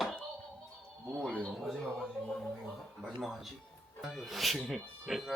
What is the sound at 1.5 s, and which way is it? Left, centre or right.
Speech, centre.